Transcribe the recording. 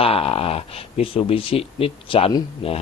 มิตซูบิชินิสสันนะ